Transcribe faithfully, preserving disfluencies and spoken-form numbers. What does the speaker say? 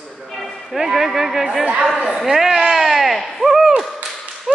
Good, good, good, good, good. Yeah. Woohoo!